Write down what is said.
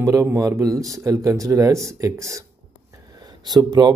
Number of marbles I'll consider as x. So